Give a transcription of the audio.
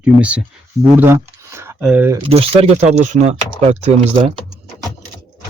Düğmesi burada. Gösterge tablosuna baktığımızda.